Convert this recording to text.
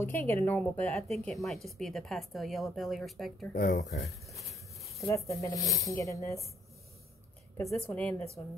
We can't get a normal, but I think it might just be the pastel yellow belly or specter. Oh, okay. Because that's the minimum you can get in this. Because this one and this one.